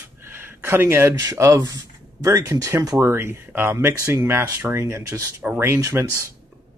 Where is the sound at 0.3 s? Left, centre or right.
Right.